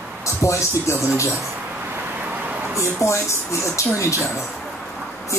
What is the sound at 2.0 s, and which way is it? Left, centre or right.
Vehicle, right.